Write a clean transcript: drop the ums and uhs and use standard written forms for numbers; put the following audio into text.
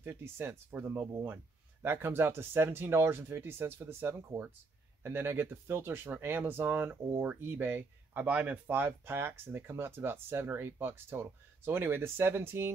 for the Mobil 1. That comes out to $17.50 for the 7 quarts. And then I get the filters from Amazon or eBay. I buy them in 5 packs, and they come out to about $7 or $8 total. So anyway, the 17.